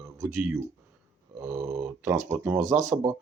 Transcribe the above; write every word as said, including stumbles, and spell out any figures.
Водію е, транспортного засобу.